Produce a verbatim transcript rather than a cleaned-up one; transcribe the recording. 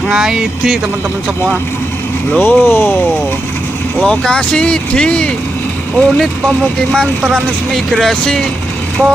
Ngaidi teman-teman semua. Loh, lokasi di unit pemukiman transmigrasi.